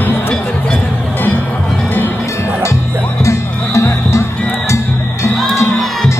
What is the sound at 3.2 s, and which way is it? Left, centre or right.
Music, left.